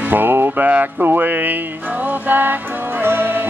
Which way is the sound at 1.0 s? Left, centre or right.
Right.